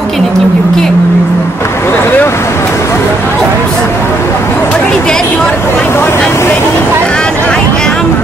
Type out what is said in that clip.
के निकलूंगी। Okay, you already there, you are. Oh my God, I'm ready and I am.